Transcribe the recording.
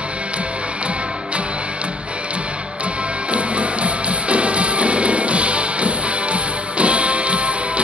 (no speech)